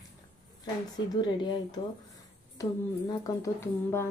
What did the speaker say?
Friends, ಇದು ready ಆಯಿತು. ತಿನ್ನೋಕ್ಕಂತೂ ತುಂಬ.